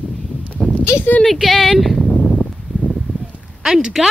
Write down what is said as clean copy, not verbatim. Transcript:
Ethan again. And